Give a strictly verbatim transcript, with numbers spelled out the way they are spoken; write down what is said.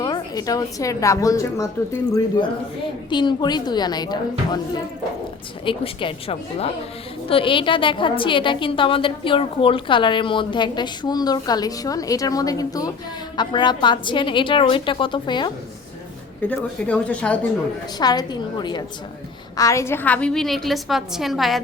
এটা হচ্ছে ডাবল। হচ্ছে মাত্র তিন ভরি দুই আনা। তিন ভরি দুই আনা এটা অনলি। আচ্ছা, একুশ ক্যারেট সবগুলা। তো এইটা দেখাচ্ছি, এটা কিন্তু আমাদের পিওর গোল্ড কালারের মধ্যে একটা সুন্দর কালেকশন। এটার মধ্যে কিন্তু আপনারা পাচ্ছেন, এটার ওয়েটটা কত ভাইয়া? এটা এটা হচ্ছে সাড়ে তিন ভরি। সাড়ে তিন ভরি, আচ্ছা। আর এই যে হাবিবি নেকলেস পাচ্ছেন ভাইয়া।